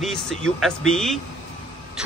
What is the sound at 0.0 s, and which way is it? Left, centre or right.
Speech, centre.